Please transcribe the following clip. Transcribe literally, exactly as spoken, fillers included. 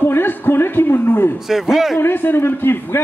Konnen, konnen ki moun nou ye. C'est vrai. Konnen se nou menm ki vrè.